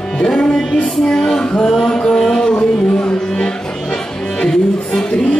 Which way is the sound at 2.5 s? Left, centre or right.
Left.